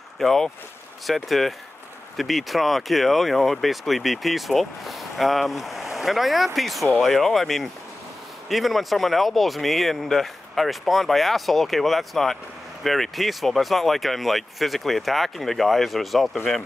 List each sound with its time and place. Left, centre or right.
0.2 s speech: centre